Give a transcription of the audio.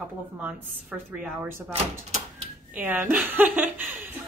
Couple of months for 3 hours about. And